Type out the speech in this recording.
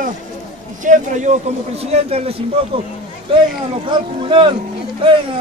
Y siempre yo como presidente les invoco, ven al local comunal, ven.